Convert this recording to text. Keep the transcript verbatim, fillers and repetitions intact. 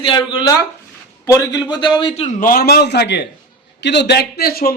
গাড়িগুলো পরিকল্পিতভাবে একটু নর্মাল থাকে, কিন্তু দেখতে সুন্দর।